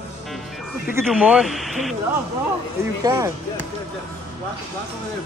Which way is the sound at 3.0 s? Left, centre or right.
Centre.